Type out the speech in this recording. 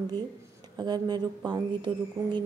अगर मैं रुक पाऊँगी तो रुकूँगी।